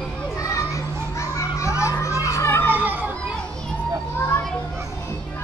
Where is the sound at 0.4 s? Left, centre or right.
Left.